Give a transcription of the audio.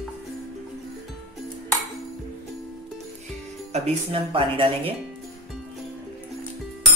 अभी इसमें हम पानी डालेंगे।